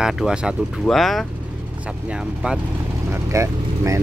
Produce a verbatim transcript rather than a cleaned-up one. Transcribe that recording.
dua satu dua, sapnya empat, pakai.